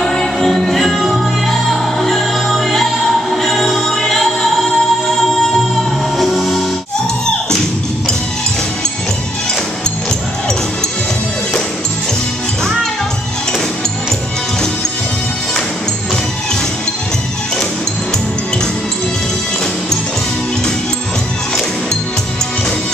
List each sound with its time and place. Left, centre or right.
0.0 s music: centre
6.1 s music: centre